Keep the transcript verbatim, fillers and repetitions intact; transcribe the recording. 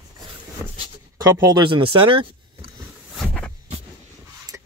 Cup holders in the center.